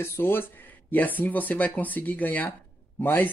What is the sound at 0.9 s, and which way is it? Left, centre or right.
Speech, left.